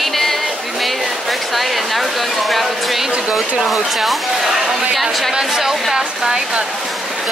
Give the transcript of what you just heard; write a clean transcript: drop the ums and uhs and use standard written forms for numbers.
We made it. We're excited. Now we're going to grab a train to go to the hotel. We can't check it so fast by, but.